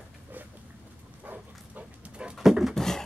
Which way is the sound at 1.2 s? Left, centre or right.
Right.